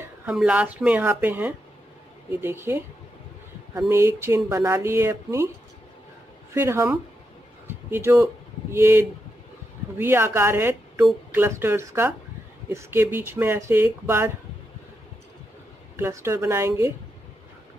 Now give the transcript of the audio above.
हम लास्ट में यहाँ पे हैं, ये देखिए हमने एक चेन बना ली है अपनी। फिर हम ये जो ये वी आकार है टू क्लस्टर्स का, इसके बीच में ऐसे एक बार क्लस्टर बनाएंगे।